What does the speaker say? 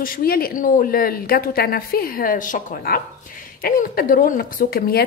شوية لأنه الكاطو تاعنا فيه شوكولا، يعني نقدروا نقصوا كميات.